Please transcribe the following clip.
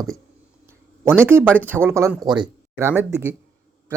অনেকেই বাড়িতে ছাগল পালন করে। গ্রামের দিকে।